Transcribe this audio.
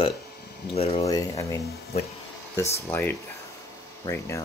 But literally, I mean, with this light right now.